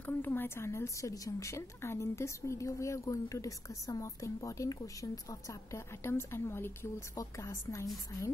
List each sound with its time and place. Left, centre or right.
0.0 s a woman's voice: left
7.2 s a woman's voice: left